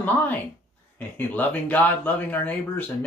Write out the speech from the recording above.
Line. Loving God, loving our neighbors, and